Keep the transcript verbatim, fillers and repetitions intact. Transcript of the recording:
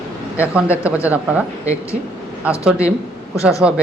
এখন দেখতে পাচ্ছেন আপনারা একটি আস্ত ডিম খোসা সহ।